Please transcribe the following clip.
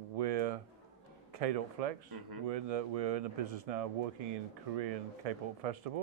We're K.Flex. We're in the business now of working in Korean K-pop festival.